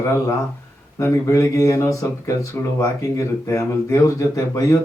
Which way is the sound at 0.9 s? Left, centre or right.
Left.